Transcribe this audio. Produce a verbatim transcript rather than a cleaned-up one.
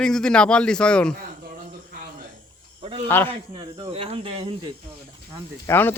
যদি না পারলি চয়ন। এখন।